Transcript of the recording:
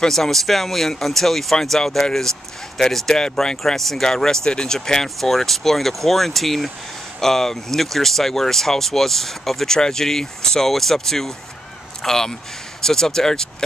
Spends time with his family until he finds out that his dad, Bryan Cranston, got arrested in Japan for exploring the quarantine nuclear site where his house was of the tragedy. So it's up to Eric.